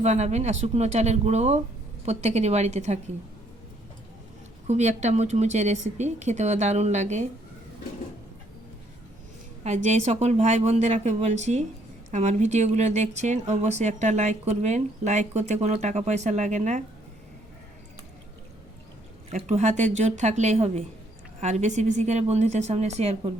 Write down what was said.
বানাবেন। আর শুকনো চালের গুঁড়োও প্রত্যেকেরই বাড়িতে থাকে। খুবই একটা মুচমুচে রেসিপি, খেতেও দারুণ লাগে। আর যেই সকল ভাই বোনদেরাকে বলছি, আমার ভিডিওগুলো দেখছেন, অবশ্যই একটা লাইক করবেন। লাইক করতে কোনো টাকা পয়সা লাগে না, একটু হাতের জোর থাকলেই হবে। আর বেশি বেশি করে বন্ধুদের সামনে শেয়ার করবেন।